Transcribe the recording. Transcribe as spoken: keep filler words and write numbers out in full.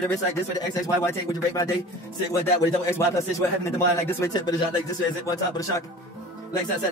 The wrist like this with the X X Y Y take, would you rate my day? Sit with that with a double X Y plus six, what happened at the mind like this way, tip, but a shot like this way, is it one top of the shock? Like that,